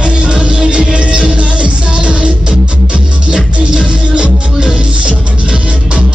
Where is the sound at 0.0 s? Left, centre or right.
Right.